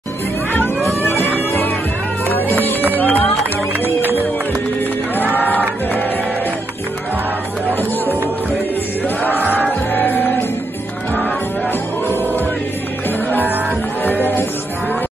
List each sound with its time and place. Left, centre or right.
1.0 s music: left
3.0 s run: left
9.3 s music: right
9.9 s music: left
14.0 s music: left